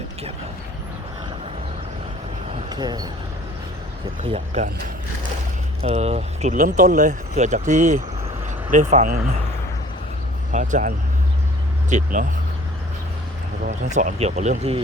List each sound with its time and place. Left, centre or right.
2.6 s speech: centre
4.2 s speech: right
5.8 s speech: right
10.5 s speech: right
13.7 s speech: right